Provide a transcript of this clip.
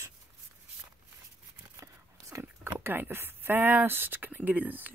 It's gonna go kind of fast. Gonna get it.